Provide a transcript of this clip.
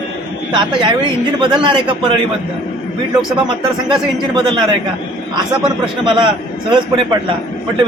तर आता यावेळी इंजिन बदलणार आहे का परळीमधलं? बीड लोकसभा मतदारसंघाचं इंजिन बदलणार आहे का, असा पण प्रश्न मला सहजपणे पडला. म्हटलं.